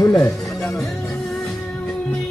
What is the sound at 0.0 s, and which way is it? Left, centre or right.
Music, left.